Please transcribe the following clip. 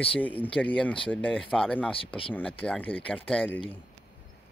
Sì, in teoria non si dovrebbe fare, ma si possono mettere anche dei cartelli.